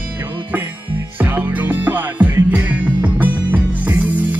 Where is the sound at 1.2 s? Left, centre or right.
Right.